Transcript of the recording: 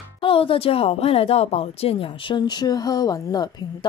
Hello，大家好，欢迎来到保健养生吃喝玩乐频道。